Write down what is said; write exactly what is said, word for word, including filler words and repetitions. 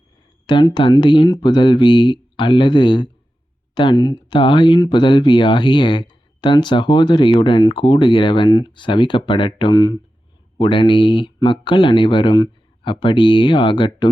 தன் தந்தையின் புதல்வி அல்லது தன் தாயின் புதல்வியாகிய தன் சகோதரியுடன் கூடுகிறவன் சபிக்கப்படட்டும். உடனே மக்கள் அனைவரும் அப்படியே ஆகட்டும்.